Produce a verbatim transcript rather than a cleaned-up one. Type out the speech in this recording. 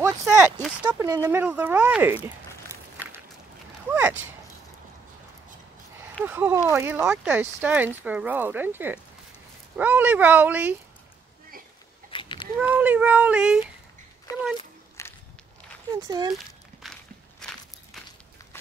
What's that? You're stopping in the middle of the road. What? Oh, you like those stones for a roll, don't you? Roly, roly. Roly, roly. Come on. Come on, Sam.